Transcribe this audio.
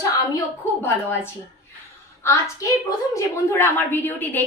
আমিও খুব ভালো আছি। আজকে প্রথম যে বন্ধুরা আমার ভিডিওটি।